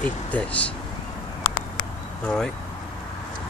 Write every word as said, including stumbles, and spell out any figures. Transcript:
Eat this. Alright.